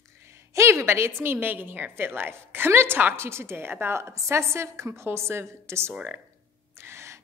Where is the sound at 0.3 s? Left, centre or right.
Right.